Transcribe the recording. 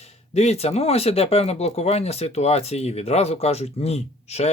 Дивіться, ну ось іде певне блокування ситуації. Відразу кажуть ні. Ще.